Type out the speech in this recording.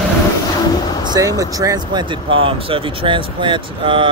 Same with transplanted palms. So if you transplant